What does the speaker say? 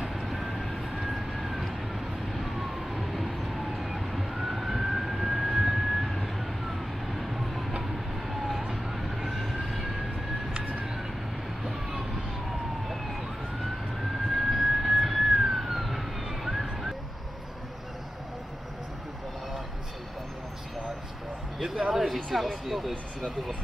Je to, já nevím, jestli vlastně to, jestli si na to vlastně.